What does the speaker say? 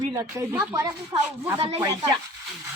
લટકાઈ માં પરકું ખાવું હું ગલે પૈસા.